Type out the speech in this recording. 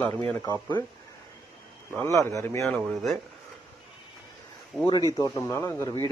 அருமையான காப்பு, நல்லா இருக்குது. அருமையான ஒரு இது. ஊரடி தோட்டம்னால அங்கே ஒரு வீடு.